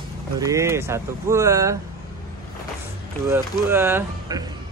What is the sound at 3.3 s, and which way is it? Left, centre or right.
Speech, centre.